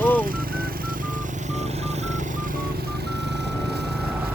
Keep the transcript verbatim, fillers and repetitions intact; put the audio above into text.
Oh.